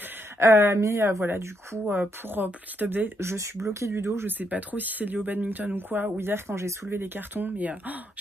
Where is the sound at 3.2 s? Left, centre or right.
Right.